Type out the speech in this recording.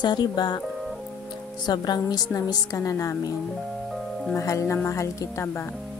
Sari ba, sobrang miss na miss ka na namin. Mahal na mahal kita ba.